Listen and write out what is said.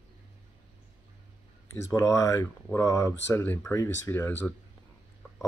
Is what I've said it in previous videos. I